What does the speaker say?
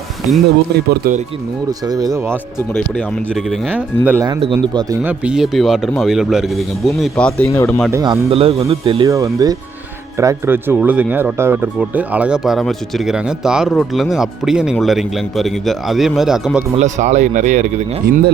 இந்த பூமியை பொறுத்த வரைக்கும் 100% வாஸ்து முறைப்படி அமைஞ்சிருக்குதுங்க. இந்த லேண்டுக்கு வந்து பார்த்தீங்கன்னா பிஏபி வாட்டரும் அவைலபிளாக இருக்குதுங்க. பூமி பார்த்தீங்கன்னா விட மாட்டேங்க, அந்தளவுக்கு வந்து தெளிவாக வந்து டிராக்டர் வச்சு உழுதுங்க. ரொட்டாவேட்டர் போட்டு அழகாக பராமரித்து வச்சுருக்கிறாங்க. தார் ரோட்லேருந்து அப்படியே நீங்கள் உள்ள இறங்கிக்கலாங்க பாருங்க. இது அதே மாதிரி அக்கம் பக்கமெல்லாம் சாலை நிறைய இருக்குதுங்க. இந்த